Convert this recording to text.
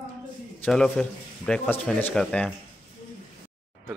चलो फिर breakfast finish करते हैं। तो।